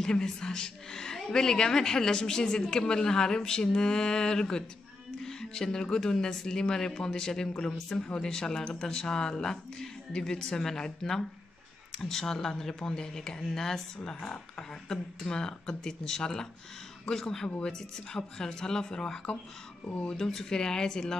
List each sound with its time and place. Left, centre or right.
0.0 s a woman's voice: centre
19.9 s speech: left
20.2 s a woman's voice: centre